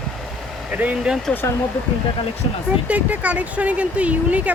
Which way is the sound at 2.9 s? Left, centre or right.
Right.